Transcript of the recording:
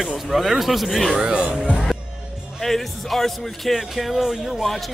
Bro. They were supposed to be here. For real. Hey, this is Arson with Camp Camo, and you're watching.